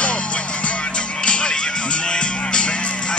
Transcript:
Now that I